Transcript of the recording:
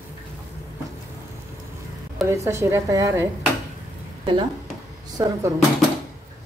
रव्याचा शिरा तयार आहे, त्याला सर्व करून.